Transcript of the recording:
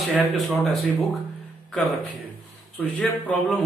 शहर के स्लॉट ऐसे ही बुक कर रखे हैं। तो ये प्रॉब्लम।